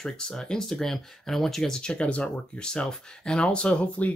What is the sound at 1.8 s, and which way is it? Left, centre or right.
Speech, left.